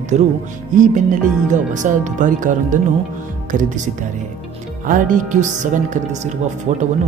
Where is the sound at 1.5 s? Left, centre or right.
Right.